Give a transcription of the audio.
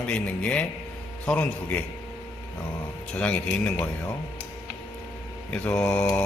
있는 게 32개 저장이 되어 있는 거예요. 그래서.